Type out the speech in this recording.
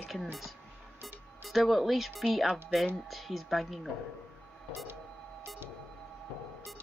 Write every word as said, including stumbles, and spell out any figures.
Seconds. So there will at least be a vent he's banging on.